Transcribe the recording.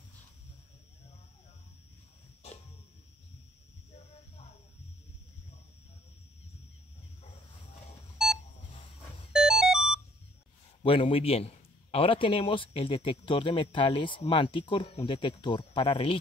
Bueno, muy bien. Ahora tenemos el detector de metales Manticore, un detector para reliquias.